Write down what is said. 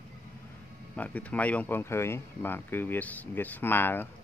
បាទគឺថ្មីបងប្អូនឃើញបាទគឺវាស្មើ។